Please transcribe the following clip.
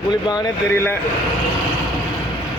குளிப்பாங்கன்னே தெரியல.